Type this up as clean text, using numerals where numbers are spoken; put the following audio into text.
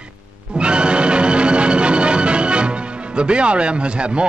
The BRM has had more